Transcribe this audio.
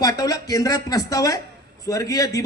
पाठवला, केंद्रात प्रस्ताव आहे. स्वर्गीय.